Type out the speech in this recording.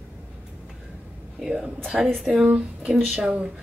Yeah, I'm tie this down, get in the shower.